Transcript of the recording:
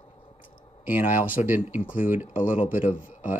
And I also did include a little bit of